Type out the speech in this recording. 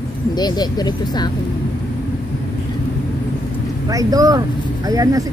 Hindi, hindi. Diretso sa akin. Rider! Ayan na si